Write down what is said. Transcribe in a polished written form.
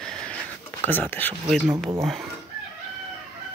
Показати, щоб видно було.